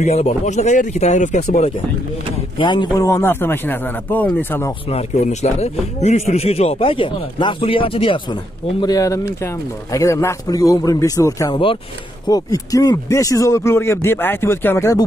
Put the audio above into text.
Yurgani bor. Mashina qayerdiki? Tonirovkasi bor ekan. Yangi Qo'rg'onda avtomashinasi mana полный salon qismlari ko'rinishlari, yurish turishiga javob aka. Naqd pulga qancha deyapsiz buni? 11,5 ming kam bor. Akalar, naqd pulga 11 500 dollar kami bor. Xo'p, 2500 dollar pul bor deb aytib o'tgan akalar, bu.